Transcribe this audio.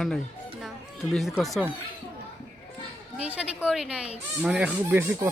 নাই? না। তুমি বিয়ে শাদী করছো? বিয়ে শাদী করি নাই। মানে এখন বিয়ে শাদী।